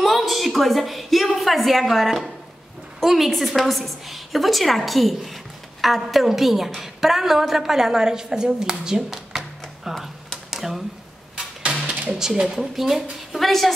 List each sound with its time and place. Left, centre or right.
0.0 s a woman's voice: centre
10.5 s a sound: centre
11.8 s speech: centre
12.5 s a woman's voice: centre